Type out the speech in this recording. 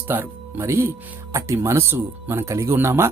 మరి అట్టి మనసు మనం కలిగి ఉన్నామా?